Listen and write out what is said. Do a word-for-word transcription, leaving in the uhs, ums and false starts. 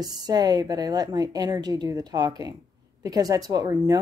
Say, but I let my energy do the talking because that's what we're known.